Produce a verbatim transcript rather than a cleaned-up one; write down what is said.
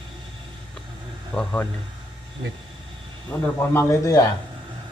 Pohonnya. Ini dari pohon mangga itu ya?